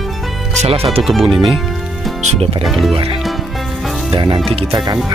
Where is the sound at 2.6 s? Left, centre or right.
Centre.